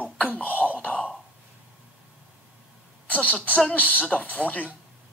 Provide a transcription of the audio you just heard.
更好的，这是真实的福音。